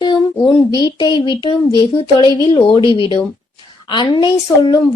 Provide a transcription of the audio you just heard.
உன் வீட்டை விட்டும் வெகு தொலைவில் ஓடிவிடும். அன்னை சொல்லும்.